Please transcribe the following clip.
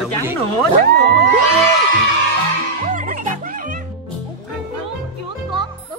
Trắng nữa, trắng nữa.